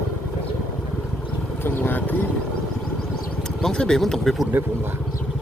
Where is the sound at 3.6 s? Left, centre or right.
Centre.